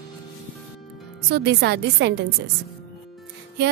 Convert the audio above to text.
So these are the sentences. Here.